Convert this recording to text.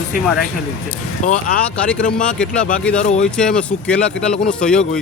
ખુશીમાં રાખેલું છે. તો આ કાર્યક્રમમાં કેટલા ભાગીદારો હોય છે, એમાં શું કેટલા કેટલા લોકોનો સહયોગ હોય?